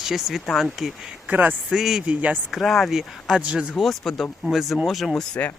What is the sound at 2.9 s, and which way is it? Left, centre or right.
Speech, centre.